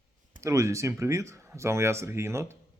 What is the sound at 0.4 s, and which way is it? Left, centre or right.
Speech, right.